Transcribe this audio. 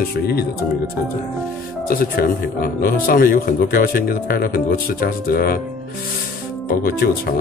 随意的这么一个特征。这是全品啊，然后上面有很多标签，应该是拍了很多次佳士得啊，包括旧藏。